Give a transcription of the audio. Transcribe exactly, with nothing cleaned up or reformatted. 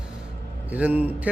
이런.